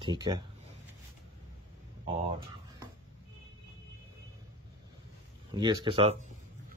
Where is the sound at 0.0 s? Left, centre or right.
Centre.